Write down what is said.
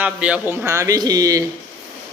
ครับเดี๋ยวผมหาวิธี